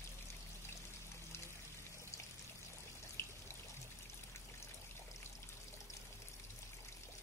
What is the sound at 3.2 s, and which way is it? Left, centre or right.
Water, left.